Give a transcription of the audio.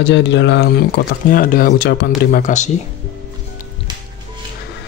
Aja di dalam kotaknya ada ucapan terima kasih.